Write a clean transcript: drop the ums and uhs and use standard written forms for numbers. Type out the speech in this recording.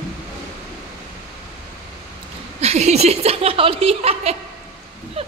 你这好厉害！